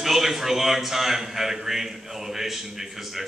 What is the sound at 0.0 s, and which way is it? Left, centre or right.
A man's voice, centre.